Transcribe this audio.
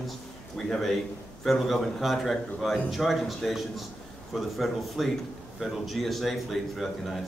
We have a federal government contract to provide charging stations for the federal fleet, federal GSA fleet throughout the United